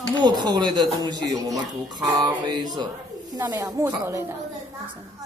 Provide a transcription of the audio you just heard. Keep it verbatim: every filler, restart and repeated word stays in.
木头类的东西我们涂咖啡色。听到没有？木头类的。